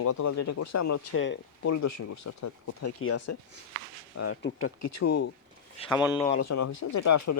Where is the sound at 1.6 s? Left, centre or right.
Left.